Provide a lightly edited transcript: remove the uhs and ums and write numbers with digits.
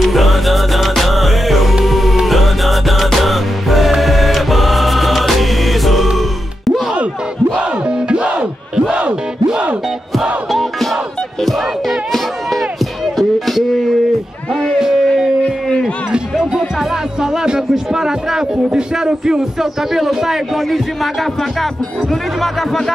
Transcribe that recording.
Dan, dan, dan, dan, dan, dan, dan, dan, verbalizo. Uou, uou, uou, uou, uou. Eu vou calar sua lábia com os paradrapos. Disseram que o seu cabelo tá igual ninho de magafagafo. No ninho de magafagafo.